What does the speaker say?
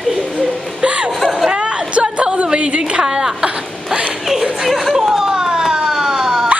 哎呀，砖头怎么已经开了？已经破了。